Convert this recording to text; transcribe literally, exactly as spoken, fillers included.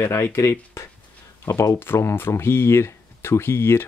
Where I grip about from, from here to here.